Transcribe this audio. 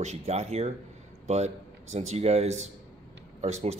She got here, but since you guys are supposed